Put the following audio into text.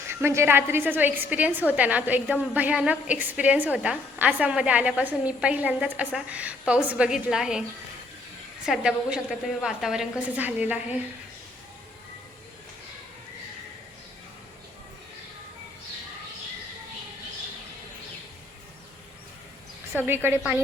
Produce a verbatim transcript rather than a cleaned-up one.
म्हणजे रात्रीचा जो एक्सपिरियन्स होता ना, तो एकदम भयानक एक्सपिरियन्स होता. आसाममध्ये आल्यापासून मी पहिल्यांदाच असा पाऊस बघितला आहे. सध्या बघू शकता तुम्ही वातावरण कसं झालेलं आहे. सगळीकडे पाणी.